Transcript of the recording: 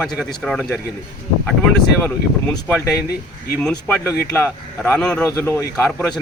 సర్పంచ్గా తీసుకురావడం జరిగింది. అటువంటి సేవలు ఇప్పుడు మున్సిపాలిటీ అయింది. ఈ మున్సిపాలిటీలో ఇట్లా రానున్న రోజుల్లో ఈ కార్పొరేషన్.